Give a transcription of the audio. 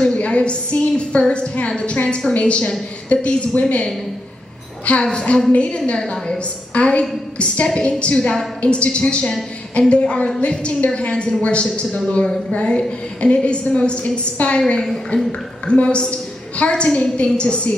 I have seen firsthand the transformation that these women have made in their lives. I step into that institution and they are lifting their hands in worship to the Lord, right? And it is the most inspiring and most heartening thing to see.